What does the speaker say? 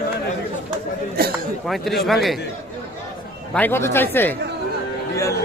35 ভাঙে। ভাই কত চাইছে?